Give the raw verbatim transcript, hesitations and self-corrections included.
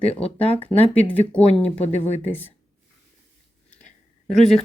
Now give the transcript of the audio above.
Отак на підвіконні подивитись. Друзі,